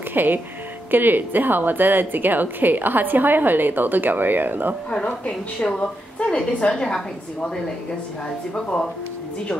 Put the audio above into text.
企，跟住之後或者你自己喺屋企，我下次可以去你度都咁樣樣咯。係咯，勁 chill 咯！即係你想象下，平時我哋嚟嘅時候係只不過唔知做。